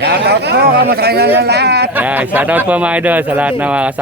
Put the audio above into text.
Shoutout po, kamusta kayo na lahat? Ayan, shoutout po mga idol sa lahat ng mga kasama.